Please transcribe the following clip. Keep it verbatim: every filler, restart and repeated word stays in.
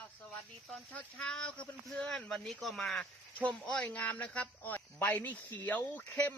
สวัสดีตอนเช้าๆครับเพื่อนๆ วันนี้ก็มาชมอ้อยงามนะครับ อ้อยใบนี่เขียวเข้ม